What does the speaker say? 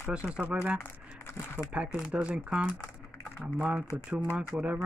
And stuff like that. Like if a package doesn't come a month or 2 months, whatever.